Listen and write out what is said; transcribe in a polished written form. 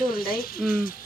உருண்டை.